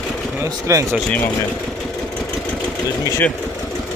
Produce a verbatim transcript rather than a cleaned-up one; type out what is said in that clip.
No, skręcać nie mam jak. Coś mi się.